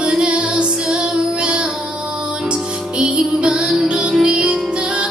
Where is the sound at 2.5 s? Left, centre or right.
Right.